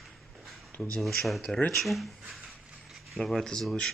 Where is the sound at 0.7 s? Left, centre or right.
Left.